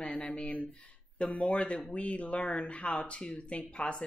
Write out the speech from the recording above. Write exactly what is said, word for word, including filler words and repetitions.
I mean, the more that we learn how to think positive.